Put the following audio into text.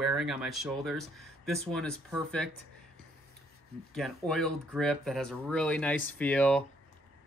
Wearing on my shoulders. This one is perfect. Again, oiled grip that has a really nice feel.